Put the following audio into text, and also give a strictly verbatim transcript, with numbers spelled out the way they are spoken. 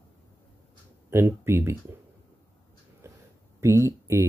and P B. P A.